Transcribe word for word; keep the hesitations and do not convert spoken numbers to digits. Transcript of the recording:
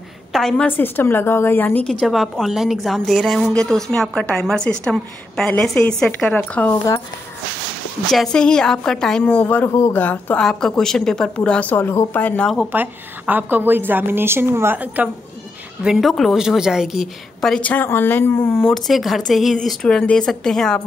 Timer system लगा होगा, यानी कि जब आप ऑनलाइन एग्ज़ाम दे रहे होंगे तो उसमें आपका टाइमर सिस्टम पहले से ही सेट कर रखा होगा। जैसे ही आपका टाइम ओवर होगा तो आपका क्वेश्चन पेपर पूरा सॉल्व हो पाए ना हो पाए, आपका वो एग्ज़ामिनेशन का विंडो क्लोज हो जाएगी। परीक्षाएं ऑनलाइन मोड से घर से ही स्टूडेंट दे सकते हैं। आप।